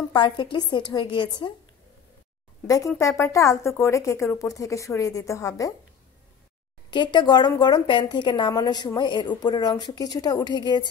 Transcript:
Perfectly set হয়ে গিয়েছে। Baking পেপারটা আলতো করে কেকের উপর থেকে সরিয়ে দিতে হবে। কেকটা গরম গরম প্যান থেকে নামানোর সময় এর উপরের অংশ কিছুটা উঠে গিয়েছে।